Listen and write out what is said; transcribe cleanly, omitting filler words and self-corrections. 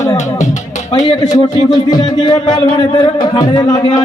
भाई, इक छोटी कुश्ती रैंह्दी ऐ, पहलवान इद्धर अखाड़े दे लागे आ।